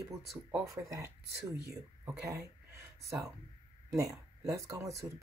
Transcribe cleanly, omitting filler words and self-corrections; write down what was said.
Able to offer that to you, okay? So now let's go into the